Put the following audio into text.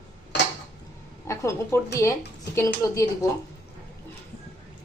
এখন উপর দিয়ে চিকেনগুলো দিয়ে দিব।